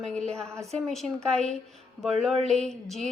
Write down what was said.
ಆಮೇಲೆ ಹಸಿಮೆಣ್ಸಿನ್ಕಾಯಿ, ಬೆಳ್ಳುಳ್ಳಿ, ಜೀರಿಗೆ.